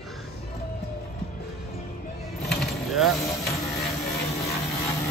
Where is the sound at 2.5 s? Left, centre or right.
Centre.